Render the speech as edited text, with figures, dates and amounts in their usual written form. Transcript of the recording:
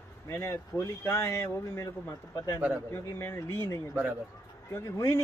मैंने गोली कहाँ है वो भी मेरे को पता नहीं, क्योंकि मैंने ली नहीं है। बराबर। क्योंकि हुई नहीं।